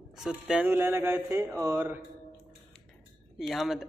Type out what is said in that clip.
सो तेंदू लेने गए थे और यहाँ मैं।